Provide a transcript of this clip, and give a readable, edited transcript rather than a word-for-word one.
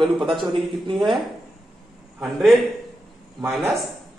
Value पता चल गई कितनी है, 100 माइनस।